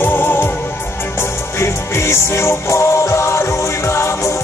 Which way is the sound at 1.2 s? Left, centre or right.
Left.